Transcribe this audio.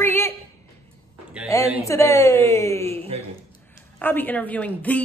And today, I'll be interviewing the